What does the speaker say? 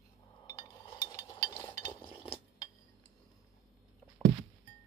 (no speech)